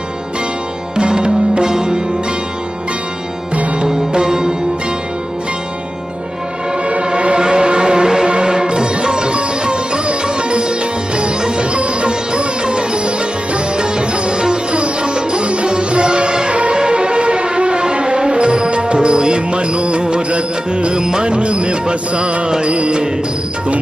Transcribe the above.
कोई मनोरथ मन में बसाए। तुम।